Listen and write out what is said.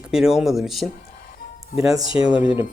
Biri olmadığım için biraz şey olabilirim.